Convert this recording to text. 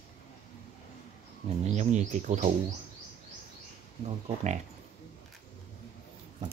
Nhìn nó giống như cây cổ thụ, có cốt nạc.